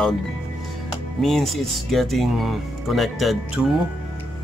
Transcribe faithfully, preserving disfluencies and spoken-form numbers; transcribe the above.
Means it's getting connected to.